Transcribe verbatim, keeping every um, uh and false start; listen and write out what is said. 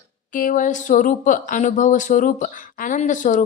केवळ स्वरूप, अनुभव स्वरूप, आनंद स्वरूप.